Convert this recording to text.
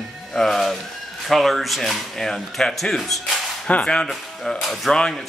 Colors and tattoos. Huh. He found a drawing that